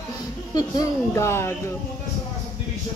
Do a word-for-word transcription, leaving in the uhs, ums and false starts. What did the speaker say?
Gago. Pumunta sa mga subdivision.